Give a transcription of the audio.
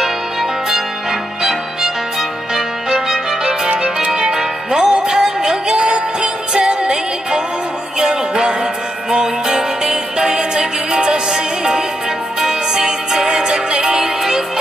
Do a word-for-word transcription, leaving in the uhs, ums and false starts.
我盼有一天將你抱入懷，昂然地對着宇宙說，是借着你的。